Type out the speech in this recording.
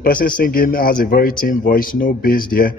Person singing has a very thin voice, no bass there.